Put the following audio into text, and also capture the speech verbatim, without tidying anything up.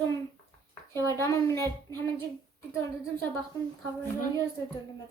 Şey vardı ama yine hemencik bir döndürdüm, sonra baktım kamera oluyor, sonra döndürmedim.